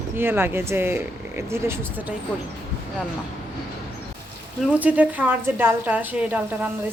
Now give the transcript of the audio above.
ইয়ে লাগে যে ধীরে সুস্থটাই করি রান্না। লুচিতে খাওয়ার যে ডালটা, সেই ডালটা রান্নার।